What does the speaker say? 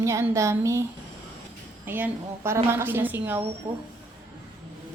Niya ang dami. Ayan oh, para man pinasingaw ko.